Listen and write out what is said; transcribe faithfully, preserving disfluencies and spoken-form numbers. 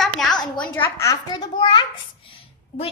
Drop now and one drop after the borax.